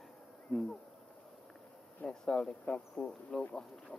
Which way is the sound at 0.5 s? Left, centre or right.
Centre.